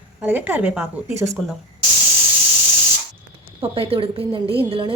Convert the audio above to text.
అలాగే కరివేపాకు తీసేసుకుందాం. పప్పు అయితే ఉడికిపోయిందండి. ఇందులోనే